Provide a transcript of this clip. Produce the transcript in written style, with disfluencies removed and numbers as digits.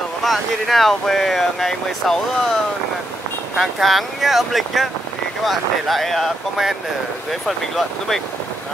Các bạn như thế nào về ngày 16 hàng tháng nhé, âm lịch nhé, thì các bạn để lại comment ở dưới phần bình luận giúp mình.